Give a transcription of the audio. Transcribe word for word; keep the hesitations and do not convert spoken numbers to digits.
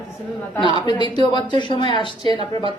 না, আপনি দ্বিতীয় বাচ্চার সময় আসছেন, আপনার বাচ্চা।